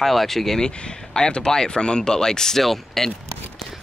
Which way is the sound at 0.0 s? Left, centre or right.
Centre.